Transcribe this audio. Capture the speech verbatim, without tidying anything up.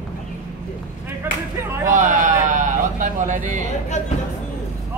Wow, one time already.